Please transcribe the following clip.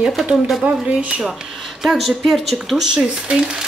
Я потом добавлю еще. Также перчик душистый.